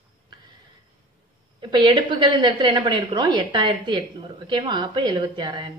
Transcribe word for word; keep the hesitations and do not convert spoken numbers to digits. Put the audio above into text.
இப்போ எடுப்புகள் இந்த இடத்துல என்ன பண்ணியிருக்கிறோம்? எட்டாயிரத்தி எட்நூறு. ஓகேவா? அப்போ எழுபத்தி ஆறாயிரம்.